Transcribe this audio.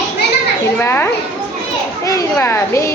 હીરવા, એ હીરવા બે.